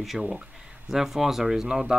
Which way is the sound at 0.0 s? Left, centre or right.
Centre.